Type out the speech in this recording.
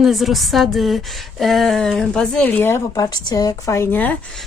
Z rozsady bazylię, popatrzcie jak fajnie.